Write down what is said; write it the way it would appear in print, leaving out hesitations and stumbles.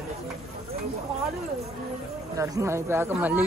దర్శనం అయిపోయాక మళ్ళీ.